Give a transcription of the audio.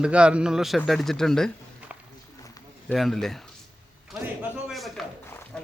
രണ്ട് കാറിനുള്ള ഷെഡ് അടിച്ചിട്ടുണ്ട്. ഇത് കണ്ടില്ലേ?